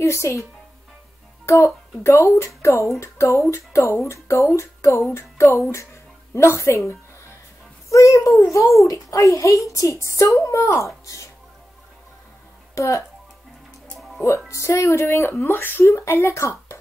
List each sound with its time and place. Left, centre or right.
0.0 s a woman's voice: left
1.4 s music: left
2.0 s speech: left
7.9 s a woman's voice: left
12.7 s speech: left
14.5 s speech: left
15.8 s speech: left